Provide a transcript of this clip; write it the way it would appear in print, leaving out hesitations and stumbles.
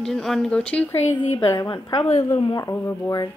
Didn't want to go too crazy, but I went probably a little more overboard.